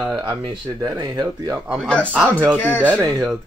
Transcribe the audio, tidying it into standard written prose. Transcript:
I mean, shit, that ain't healthy. I'm healthy. That ain't healthy.